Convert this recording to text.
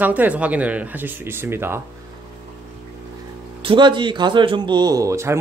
상태에서 확인을 하실 수 있습니다. 두 가지 가설 전부 잘.